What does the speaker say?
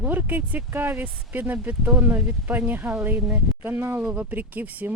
Фігурки цікаві з пінобетону від пані Галини. Каналу «Вопреки всему».